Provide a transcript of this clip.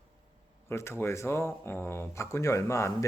그렇다고 해서 바꾼 지 얼마 안